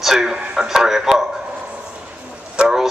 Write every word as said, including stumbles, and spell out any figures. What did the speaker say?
Two and three o'clock. There are also